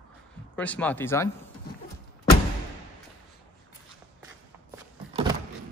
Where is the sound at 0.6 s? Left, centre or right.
Centre.